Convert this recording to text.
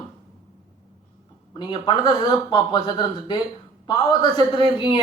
நீங்க பணத்தை சேர்த்துறேன்னு சொல்லிட்டு பாவத்தை சேர்த்துட்டு இருக்கீங்க.